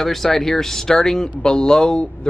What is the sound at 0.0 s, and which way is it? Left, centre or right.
Speech, centre.